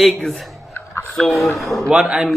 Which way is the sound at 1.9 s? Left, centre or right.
Centre.